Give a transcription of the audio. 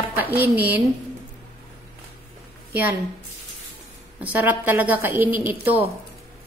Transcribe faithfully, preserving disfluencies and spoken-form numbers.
Kainin. Yan. Masarap talaga kainin ito.